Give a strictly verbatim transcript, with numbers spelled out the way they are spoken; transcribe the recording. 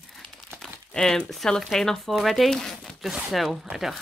um, cellophane off already, just so I don't